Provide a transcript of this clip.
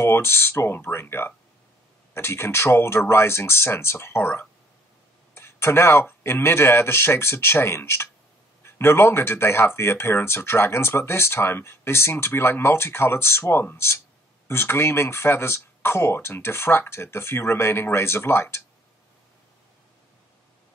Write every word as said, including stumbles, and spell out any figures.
Lord Stormbringer, and he controlled a rising sense of horror. For now, in mid-air, the shapes had changed. No longer did they have the appearance of dragons, but this time they seemed to be like multicolored swans, whose gleaming feathers caught and diffracted the few remaining rays of light.